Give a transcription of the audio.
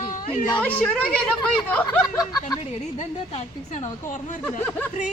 കണ്ടുപിടി. എടി, ഇതെന്താ ടാക്ടിക്സ് ആണ്? അവൾക്ക് ഓർമ്മ വരുന്നില്ല.